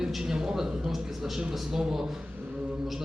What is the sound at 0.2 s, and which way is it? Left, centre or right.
A man's voice, centre.